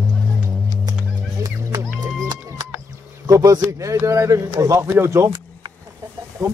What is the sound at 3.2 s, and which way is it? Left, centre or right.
A man's voice, right.